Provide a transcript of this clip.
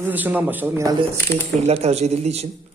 Dışından başlayalım. Genelde spade griller tercih edildiği için.